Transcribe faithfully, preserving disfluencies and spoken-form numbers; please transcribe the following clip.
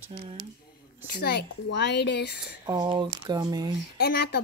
It's like whitish. All gummy. And at the